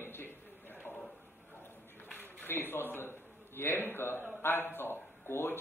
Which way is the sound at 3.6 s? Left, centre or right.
Left.